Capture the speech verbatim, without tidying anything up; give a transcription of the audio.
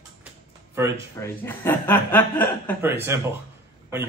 Fridge. Fridge. Pretty simple. When you